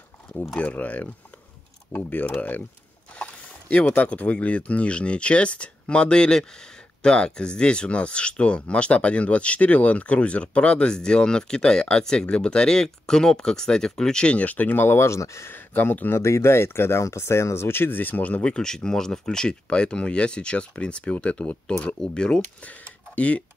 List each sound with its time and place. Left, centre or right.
0.6 s speech: left
2.0 s speech: left
15.5 s speech: left
16.2 s speech: left; by 23.4 s centre